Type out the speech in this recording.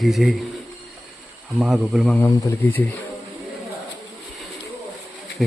జై అమ్మా గుబ్బల మంగమ్మ తల్లికి జై.